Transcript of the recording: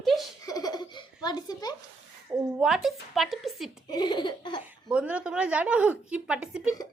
Participate. What is participate? বন্ধুরা, তোমরা জানো কি পার্টিসিপেট?